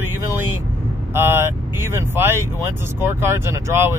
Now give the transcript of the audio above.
Even fight. Went to scorecards and a draw was